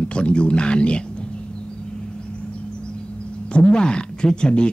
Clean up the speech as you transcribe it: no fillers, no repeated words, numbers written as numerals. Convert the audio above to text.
ณฑลยูนานเนี่ย ผมว่าทฤษฎี